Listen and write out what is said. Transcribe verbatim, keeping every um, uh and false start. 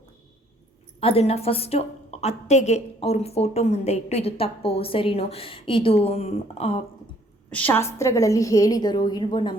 ಅದನ್ನು ಫಸ್ಟು ಅತ್ತೆಗೆ ಅವ್ರ ಫೋಟೋ ಮುಂದೆ ಇಟ್ಟು ಇದು ತಪ್ಪೋ ಸರಿಯೋ, ಇದು ಶಾಸ್ತ್ರಗಳಲ್ಲಿ ಹೇಳಿದಾರೋ ಇಲ್ಲವೋ ನಮ್ಗೆ.